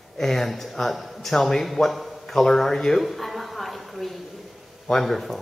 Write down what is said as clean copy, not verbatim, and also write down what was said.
And tell me, what color are you? I'm a high green. Wonderful.